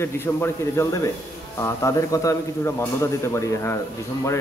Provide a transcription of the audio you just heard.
ডিসেম্বরে কি রেজাল্ট দেবে, তাদের কথা আমি কিছুটা মান্যতা দিতে পারি। হ্যাঁ, ডিসেম্বরে।